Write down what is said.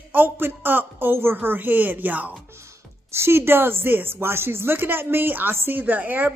Open up over her head, y'all. She does this while she's looking at me. I see the air.